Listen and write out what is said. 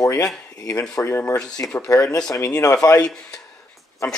For you, even for your emergency preparedness. I mean, you know, if I'm